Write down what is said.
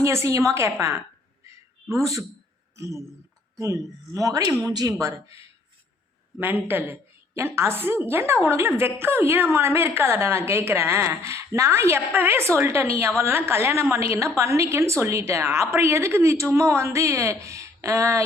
அசிங்கமாக கேட்பேன். லூசு மொகரையும் மூஞ்சியும் பாரு, மென்டலு. ஏன்டா உனக்குலாம் வெக்கம் ஈனமானமே இருக்காதாடா? நான் கேட்குறேன். நான் எப்போவே சொல்லிட்டேன், நீ அவளெல்லாம் கல்யாணம் பண்ணிக்கின்னா பண்ணிக்கன்னு சொல்லிட்டேன். அப்புறம் எதுக்கு நீ சும்மா வந்து?